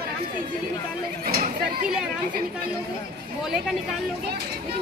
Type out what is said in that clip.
आराम से इजीली निकाल लोगे, सर्किल है आराम से निकाल लोगे, गोले का निकाल लोगे, लेकिन।